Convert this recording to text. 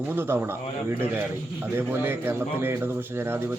3 തവണ വീട് കയറി. അതേപോലെ കേരളത്തിലെ ഇടതുപക്ഷ ജനാധിപത്യ